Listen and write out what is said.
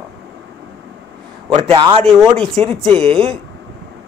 ஒருத்தன் ஆடி ஓடி சிரித்து.